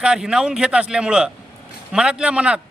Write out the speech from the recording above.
हिनावून घेत असल्यामुळं मनातल्या मनात.